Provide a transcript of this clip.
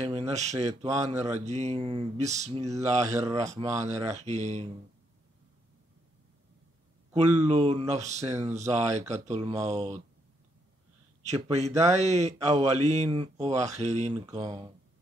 من الشیطان الرجیم، بسم الله الرحمن الرحیم۔ کل نفس ذائقۃ الموت، چې پیدای اولین او آخرین کو۔